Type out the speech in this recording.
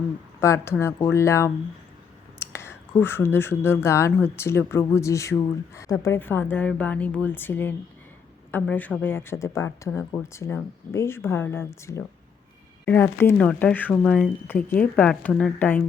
প্রার্থনা করলাম। খুব সুন্দর সুন্দর গান হচ্ছিল প্রভু যিশুর। তারপরে ফাদার বাণী বলছিলেন, আমরা সবাই একসাথে প্রার্থনা করছিলাম, বেশ ভালো লাগছিল। রাতে 9টার সময় থেকে প্রার্থনার টাইম।